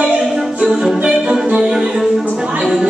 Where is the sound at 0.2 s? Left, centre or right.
Centre.